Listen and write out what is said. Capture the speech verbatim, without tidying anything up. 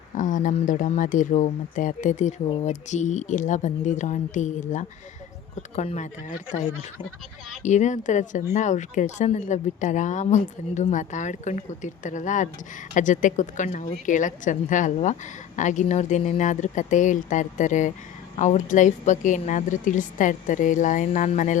ನಮ್ಮ ದೊಡ್ಡಮ್ಮದಿರು ಮತ್ತು ಅತ್ತೆದಿರು, ಅಜ್ಜಿ ಎಲ್ಲ ಬಂದಿದ್ದರು, ಆಂಟಿ ಎಲ್ಲ ಕುತ್ಕೊಂಡು ಮಾತಾಡ್ತಾಯಿದ್ರು. ಏನೋ ಒಂಥರ ಚೆಂದ, ಅವ್ರ ಕೆಲಸನೆಲ್ಲ ಬಿಟ್ಟು ಆರಾಮಾಗಿ ಬಂದು ಮಾತಾಡ್ಕೊಂಡು ಕೂತಿರ್ತಾರಲ್ಲ, ಅದು ಅದ್ರ ಜೊತೆ ಕೂತ್ಕೊಂಡು ನಾವು ಕೇಳೋಕ್ಕೆ ಚೆಂದ ಅಲ್ವಾ. ಆಗಿನವ್ರದ್ದು ಏನೇನಾದರೂ ಕತೆ ಹೇಳ್ತಾ ಇರ್ತಾರೆ, ಅವ್ರದ್ದು ಲೈಫ್ ಬಗ್ಗೆ ಏನಾದರೂ ತಿಳಿಸ್ತಾ ಇರ್ತಾರೆ. ಇಲ್ಲ ನಾನು ಮನೇಲಿ.